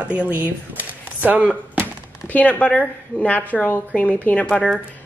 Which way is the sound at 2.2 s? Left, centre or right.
Centre.